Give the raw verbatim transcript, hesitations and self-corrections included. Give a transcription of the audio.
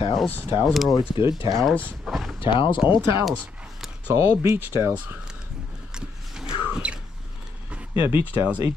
Towels. Towels are always good. Towels. Towels. All towels. It's all beach towels. Yeah, beach towels. Eight.